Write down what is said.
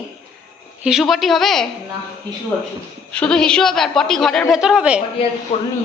হিসু পটি হবে? না, হিসু হবে। শুধু হিসু হবে, আর পটি ঘরের ভেতর হবে? পটি আজ করিনি।